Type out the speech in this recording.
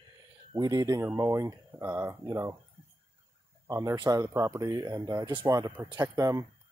weed eating or mowing, you know, on their side of the property, and I just wanted to protect them.